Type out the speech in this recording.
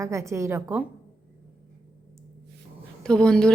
গেছে এইরকম। তো বন্ধুরা।